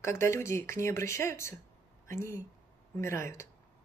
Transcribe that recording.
Когда люди к ней обращаются, они умирают.